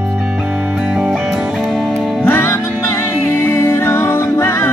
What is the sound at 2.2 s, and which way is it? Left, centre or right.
Music, left.